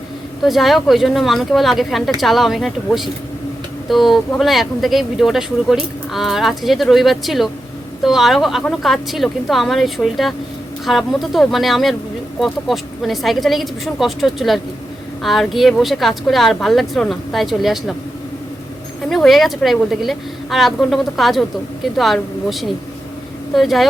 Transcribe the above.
তো যাই হোক, ওই জন্য মানুকে বলে আগে ফ্যানটা চালাও, আমি এখানে একটু বসি। তো ভাবলাম এখন থেকেই ভিডিওটা শুরু করি। আর আজকে যেহেতু রবিবার ছিল, তো আরও এখনও কাজ ছিল, কিন্তু আমার এই শরীরটা খারাপ মতো, তো মানে আমি আর কত কষ্ট, মানে সাইকেল চালিয়ে গেছি, ভীষণ কষ্ট হচ্ছিলো আর কি। আর গিয়ে বসে কাজ করে আর ভালো লাগছিল না, তাই চলে আসলাম। এমনি হয়ে গেছে প্রায় বলতে গেলে, আর আধ ঘন্টা মতো কাজ হতো, কিন্তু আর বসিনি। তো যাই হোক।